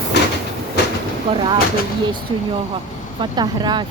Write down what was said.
Корабль є у нього, фотографії.